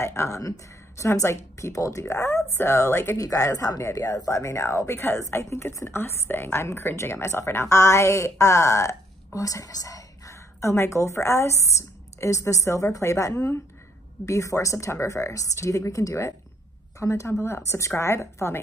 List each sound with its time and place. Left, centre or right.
0.0 s a woman's voice: left
2.0 s a woman's voice: left
3.2 s a woman's voice: left